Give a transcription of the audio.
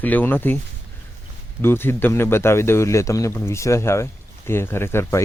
લેવું નથી, દૂરથી જ તમને બતાવી દઉં એટલે તમને પણ વિશ્વાસ આવે કે ખરેખર ભાઈ.